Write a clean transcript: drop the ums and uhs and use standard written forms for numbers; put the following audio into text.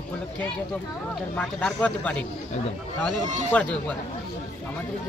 উপলক্ষে যেহেতু আমাদের মাকে দাঁড় করাতে পারিনি, তাহলে এবার কী করা যাবে বলে? আমাদের।